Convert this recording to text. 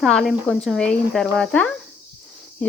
తాలింపు కొంచెం వేగిన తర్వాత.